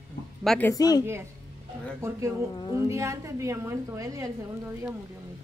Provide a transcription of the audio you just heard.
¿Va que sí? Ayer. Porque un día antes había muerto él y el segundo día murió mi.